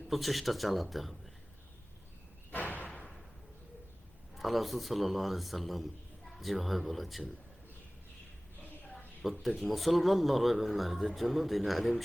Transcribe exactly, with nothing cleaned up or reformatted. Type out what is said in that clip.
প্রচেষ্টা চালাতে হবে। আল্লাহ রসুল সাল্লাহ সাল্লাম যেভাবে বলেছেন, প্রত্যেক মুসলমান নর এবং নারীদের জন্য দিন আলিম।